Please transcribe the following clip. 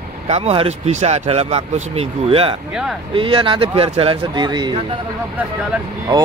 Kamu harus bisa dalam waktu seminggu ya. Iya, Mas. Iya, nanti biar jalan sendiri. Tanggal 15 jalan sendiri.